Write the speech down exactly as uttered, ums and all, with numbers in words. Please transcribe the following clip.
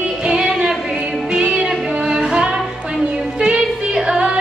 In every beat of your heart when you face the